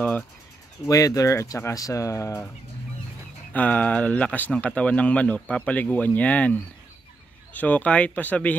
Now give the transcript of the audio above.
Weather at saka sa lakas ng katawan ng manok, papaliguan yan. So kahit pa sabihin